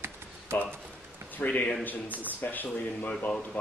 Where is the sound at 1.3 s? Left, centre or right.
Left.